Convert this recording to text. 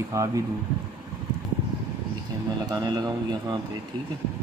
दिखा भी दूँ। देखिए मैं लगाने लगा हूँ यहाँ पे, ठीक है।